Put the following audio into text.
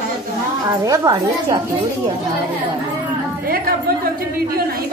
अरे बड़ी चतुर है। एक अब वीडियो नहीं।